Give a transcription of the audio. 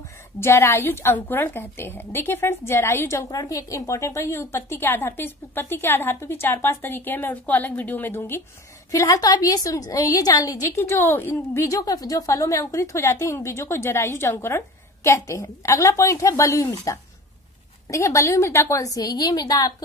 जरायुज अंकुरण कहते हैं। देखिए फ्रेंड्स, जरायुज अंकुरण भी एक इंपॉर्टेंट पर ये उत्पत्ति के आधार पर, इस उत्पत्ति के आधार पर भी 4-5 तरीके हैं, मैं उसको अलग वीडियो में दूंगी। फिलहाल तो आप ये जान लीजिए कि जो इन बीजों को जो फलों में अंकुरित हो जाते हैं, इन बीजों को जरायुज अंकुरण कहते हैं। अगला पॉइंट है बलुई मृदा। देखिए बलुई मृदा कौन सी है? ये मृदा आपको